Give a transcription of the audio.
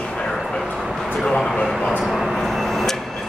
Better equipped to go on the road in Baltimore than